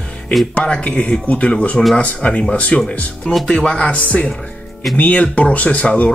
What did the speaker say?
Para que ejecute lo que son las animaciones. No te va a hacer ni el procesador.